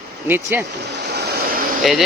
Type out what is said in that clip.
নিচ্ছি। এই যে।